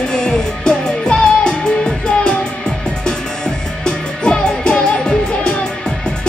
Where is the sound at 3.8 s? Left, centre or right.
Left.